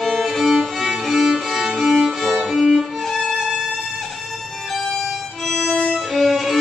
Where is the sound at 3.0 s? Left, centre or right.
Centre.